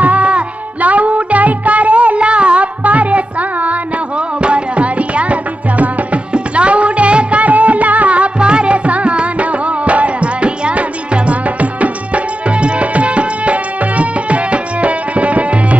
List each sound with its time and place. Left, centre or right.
0.0 s music: right
4.4 s music: right